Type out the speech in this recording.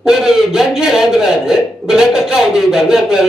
ஒரு ஜட்ஜி எழுதுறாரு, இப்ப லேட்டஸ்டா வந்து பாருங்க. இப்ப.